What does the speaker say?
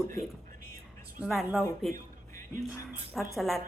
ดผิด แม่บ้านเว้าผิด ผักสลัด